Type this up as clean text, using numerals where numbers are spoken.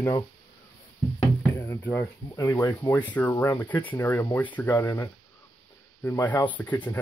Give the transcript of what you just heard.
And anyway, moisture around the kitchen area, moisture got in it. In my house, the kitchen